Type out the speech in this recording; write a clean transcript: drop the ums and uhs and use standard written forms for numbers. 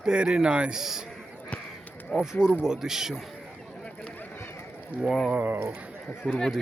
Very nice, অপূর্ব দৃশ্য। Wow, অপূর্ব দৃশ্য।